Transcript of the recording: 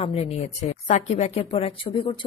সামলে নিয়েছে। সাকিব একের পর এক ছবি করছে।